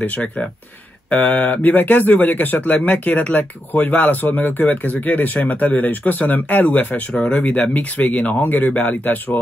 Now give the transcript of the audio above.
Kérdésekre. Mivel kezdő vagyok, esetleg megkérhetlek, hogy válaszold meg a következő kérdéseimet, előre is köszönöm. LUFS-ről röviden, mix végén a hangerőbeállításról.